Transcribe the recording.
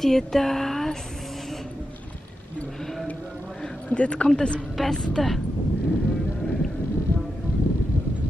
Ihr das? Und jetzt kommt das Beste.